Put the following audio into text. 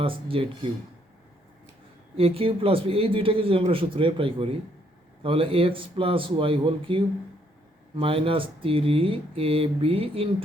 Z cube. A cube plus B, এই দুইটাকে যদি আমরা সূত্রে অ্যাপ্লাই করি, তাহলে x plus y whole cube minus three a b into.